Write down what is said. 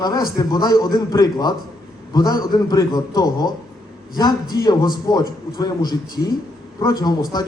Навести бодай один приклад того, як діяв Господь у твоєму житті протягом останнього.